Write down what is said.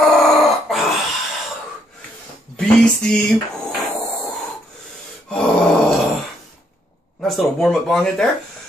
Beastie. Oh. Nice little warm-up bong hit there.